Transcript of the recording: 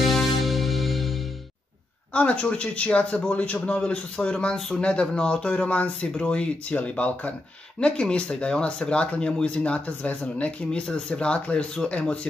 Ana Ćurčić i Aca Bulić obnovili su svoju romansu nedavno, a o toj romansi bruji cijeli Balkan. Neki misle da je ona se vratila njemu iz inata Zvezdanu, neki misle da se vratila jer su emocije